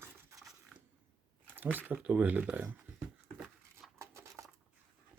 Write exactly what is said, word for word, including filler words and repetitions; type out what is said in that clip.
Ось так то виглядає.